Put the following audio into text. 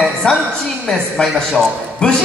3チーム目です。参りましょう。無事。